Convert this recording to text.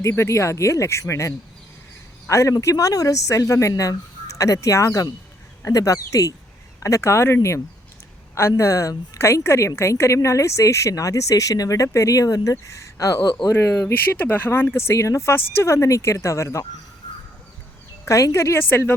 அதிபதி ஆகிய லக்ஷ்மணன். அதில் முக்கியமான ஒரு செல்வம் என்ன? அந்த தியாகம், அந்த பக்தி, அந்த காருண்யம், அந்த கைங்கரியம். கைங்கரியம்னாலே சேஷன், ஆதிசேஷனை விட பெரிய வந்து ஒரு விஷயத்தை பகவானுக்கு செய்யணும்னா ஃபஸ்ட்டு வந்து நிற்கிறது அவர் தான். கைங்கரிய செல்வம்.